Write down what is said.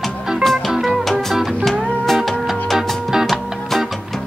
(no speech)